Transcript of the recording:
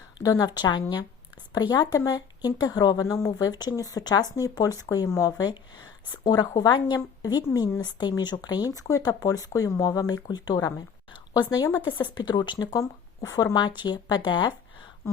До навчання, сприятиме інтегрованому вивченню сучасної польської мови з урахуванням відмінностей між українською та польською мовами й культурами. Ознайомитися з підручником у форматі PDF.